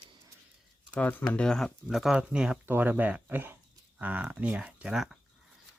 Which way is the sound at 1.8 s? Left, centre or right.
Centre.